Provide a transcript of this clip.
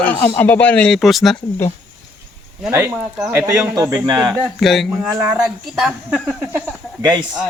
Ang baba ni Pulse na. Ito. Ay, ito yung tubig na Galing. Mga larag kita. Guys.